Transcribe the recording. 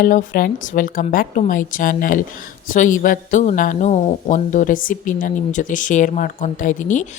Hello friends, welcome back to my channel. So ಇವತ್ತು ನಾನು ಒಂದು ರೆಸಿಪಿನ ನಿಮ್ಮ ಜೊತೆ ಶೇರ್ ಮಾಡ್ಕೊತಾ ಇದ್ದೀನಿ.